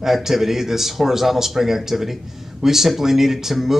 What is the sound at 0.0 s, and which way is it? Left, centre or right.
Speech, centre.